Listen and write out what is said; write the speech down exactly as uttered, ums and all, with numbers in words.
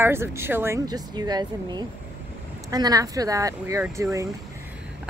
Hours of chilling, just you guys and me. And then after that, we are doing